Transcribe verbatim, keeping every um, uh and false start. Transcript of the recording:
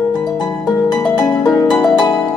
(no speech)